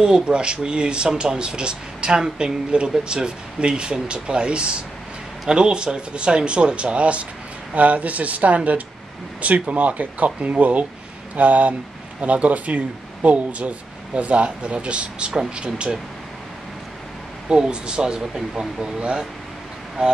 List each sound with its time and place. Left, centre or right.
0.0 s speech: right
17.5 s speech: right